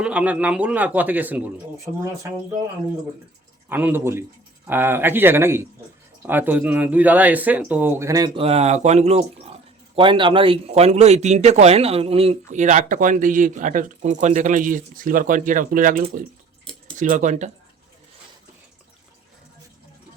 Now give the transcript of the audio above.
আপনার নাম বলুন আর কোথা থেকে এসেছেন বলুন। সোমনাথ সামন্ত, আনন্দ করলে। আনন্দপল্লী, একই জায়গা নাকি? তো দুই দাদা এসছে। তো এখানে কয়েনগুলো, কয়েন আপনার এই কয়েনগুলো, এই তিনটে কয়েন, উনি এর একটা কয়েন, এই যে একটা কোন কয়েন দেখালেন, এই যে সিলভার কয়েন যেটা তুলে রাখলেন, সিলভার কয়েনটা।